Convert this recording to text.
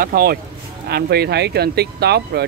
Thôi. Anh Phi thấy trên TikTok rồi.